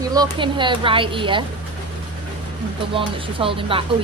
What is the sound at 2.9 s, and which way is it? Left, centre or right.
Speech, right.